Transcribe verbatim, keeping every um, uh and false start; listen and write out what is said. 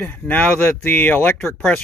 Now that the electric pressure